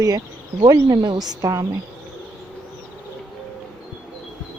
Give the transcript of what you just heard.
Вольними устами.